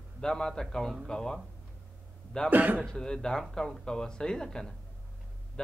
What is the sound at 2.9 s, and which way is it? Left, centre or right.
Speech, centre.